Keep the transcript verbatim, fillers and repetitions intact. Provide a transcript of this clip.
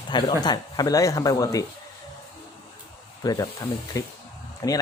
ถ่ายไปถ่ายทำไปเลยทำไปปกติ เพื่อจะทำเป็นคลิป อันนี้อะไร